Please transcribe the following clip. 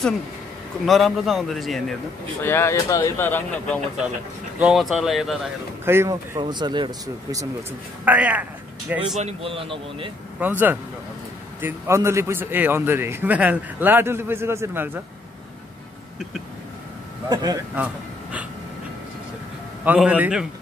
नराम्रो त आउँदो रहेछ यहाँनिर त। यहाँ यता यता राख्न प्रमोद सरलाई यता राखेर। खै म प्रमोद सरलाई एउटा क्वेसन गर्छु। कोही पनि बोल्न नपाउने। प्रमोद सर, त्यो अन्धले पैसा, ए अन्धले लाटोले पैसा कसरी माग्छ? अन्धले।